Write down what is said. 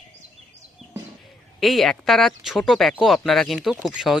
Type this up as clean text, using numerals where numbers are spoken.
এই একতারার ছোট প্যাকও আপনারা কিন্তু খুব সহজ।